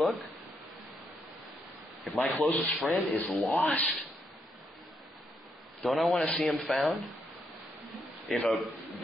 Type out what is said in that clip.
Look? If my closest friend is lost, don't I want to see him found? If a